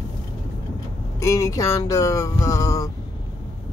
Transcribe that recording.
Any kind of